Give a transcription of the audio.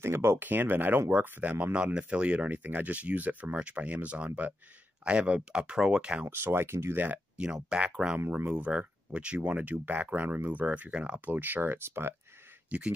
Thing about Canva, and I don't work for them. I'm not an affiliate or anything. I just use it for Merch by Amazon, but I have a pro account, so I can do that, you know, background remover, which you want to do background remover if you're going to upload shirts, but you can.